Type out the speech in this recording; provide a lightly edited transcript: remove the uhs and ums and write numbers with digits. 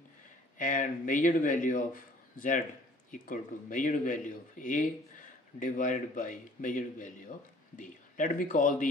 and measured value of Z equal to measured value of A divided by measured value of B. Let me call the